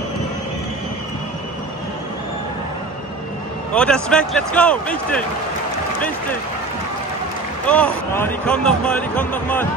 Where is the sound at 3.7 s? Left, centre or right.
Centre.